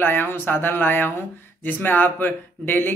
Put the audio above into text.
लाया हूँ, साधन लाया हूँ, जिसमें आप डेली।